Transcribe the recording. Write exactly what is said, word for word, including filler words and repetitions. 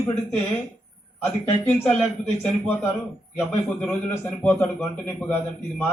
పెడితే అది కక్కించాలి, లేకపోతే చనిపోతారు. ఈ అబ్బాయి కొద్ది రోజుల్లో చనిపోతాడు, గొంతు నొప్పి కాదంటే ఇది మా.